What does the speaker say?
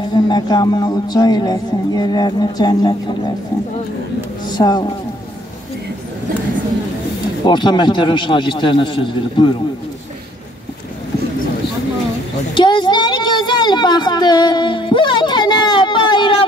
Məqamını uca eləsin, yerlərini cənnət eləsin. Sağ olun. Orta məktəbin şagirdlərinə söz verir. Buyurun. Gözləri gözəl baxdı bu vətənə, bayrağa.